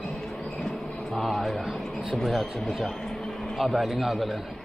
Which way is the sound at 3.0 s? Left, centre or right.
Centre.